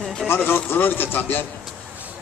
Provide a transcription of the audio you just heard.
Hermana Verónica también.